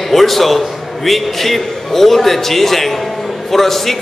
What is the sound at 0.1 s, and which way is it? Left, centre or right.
A man's voice, centre.